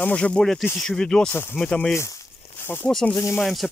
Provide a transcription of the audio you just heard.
Там уже более 1000 видосов. Мы там и покосом занимаемся.